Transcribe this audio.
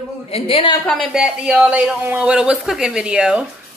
And then I'm coming back to y'all later on with a what's cooking video.